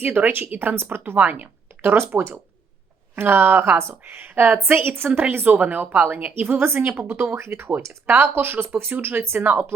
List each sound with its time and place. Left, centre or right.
0.0 s a woman's voice: right
3.2 s a woman's voice: right
6.6 s a woman's voice: right
7.8 s speech: right
8.4 s a woman's voice: right